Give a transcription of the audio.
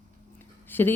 Shri.